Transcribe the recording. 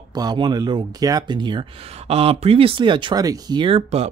But I want a little gap in here. Previously, I tried it here, but